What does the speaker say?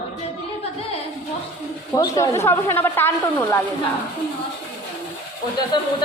বসতে হতে সমস্যা না, আবার টান টুনও লাগে না। ওইটা।